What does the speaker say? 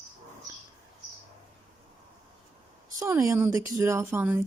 Sonra yanındaki zürafanın